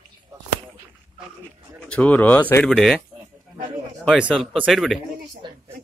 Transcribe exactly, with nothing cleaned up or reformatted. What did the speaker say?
ಚೂರು ಸೈಡ್ ಬಿಡಿ, ಹೋಯ್ ಸ್ವಲ್ಪ ಸೈಡ್ ಬಿಡಿ.